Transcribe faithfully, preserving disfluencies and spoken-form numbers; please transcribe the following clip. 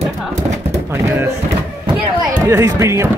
My goodness. Get away. Yeah, he's beating it.